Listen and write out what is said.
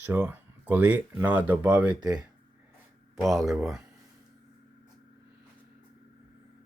Що коли треба додати паливо.